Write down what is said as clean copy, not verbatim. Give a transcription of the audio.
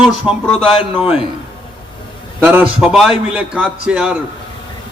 সম্প্রদায়ের নয়, তারা সবাই মিলে কাঁদছে। আর।